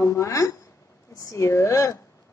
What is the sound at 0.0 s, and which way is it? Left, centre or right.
Speech, left.